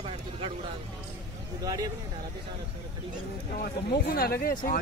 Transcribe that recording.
गाड़ी भी नहीं हटा रहा सारा सारा खड़ी। मुँह ना लगे सही।